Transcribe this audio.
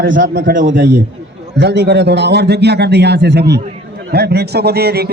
साथ में खड़े हो जाइए, जल्दी करें थोड़ा और जगह कर दी यहाँ से सभी भाई प्रेक्षकों से।